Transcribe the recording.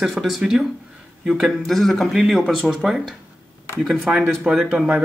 That's it for this video. This is a completely open source project. You can find this project on my